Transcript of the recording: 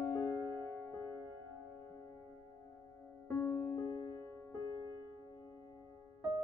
(no speech)